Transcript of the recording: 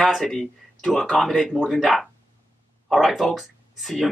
Capacity to accommodate more than that. All right, folks, see you.